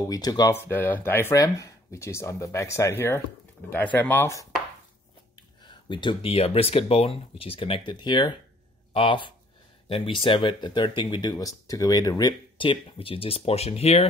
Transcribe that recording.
We took off the diaphragm, which is on the back side here. Took the diaphragm off. We took the brisket bone, which is connected here, off. Then we severed. The third thing we did was took away the rib tip, which is this portion here.